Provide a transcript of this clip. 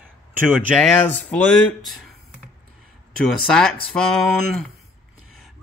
To a jazz flute, to a saxophone,